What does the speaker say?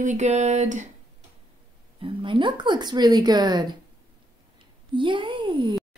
Really good. And my nook looks really good. Yay!